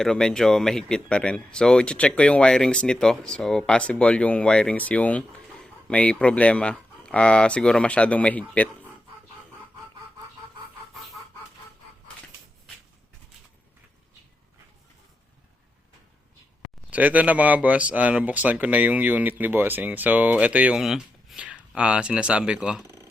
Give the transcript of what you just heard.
Pero medyo mahigpit pa rin. So, i-check ko yung wirings nito. So, possible yung wirings yung may problema. Siguro masyadong mahigpit. So, ito na mga boss. Nabuksan ko na yung unit ni Bossing. So, ito yung sinasabi ko.